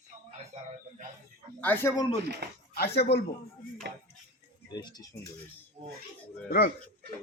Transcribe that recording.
আইসে বলবো নি, আইসে বলবো। দেশটি সুন্দর হয়েছে। রোল।